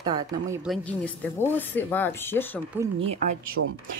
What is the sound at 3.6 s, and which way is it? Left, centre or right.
Speech, right.